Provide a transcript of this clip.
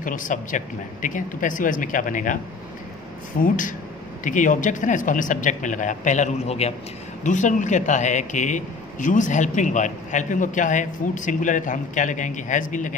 करो सब्जेक्ट में, ठीक है। तो पैसिव वॉइस में क्या बनेगा? फूड, ठीक है, ये ऑब्जेक्ट था ना, इसको हमने सब्जेक्ट में लगाया, पहला रूल हो गया। दूसरा रूल कहता है कि use helping verb. Helping verb क्या है? फूड सिंगुलर है तो हम क्या लगाएंगे? हैज़ बीन लगाएंगे।